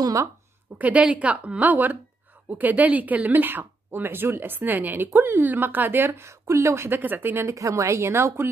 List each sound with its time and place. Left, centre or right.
0.0 s speech: right
0.7 s speech: centre; by 7.0 s right
7.0 s speech: right
7.5 s speech: right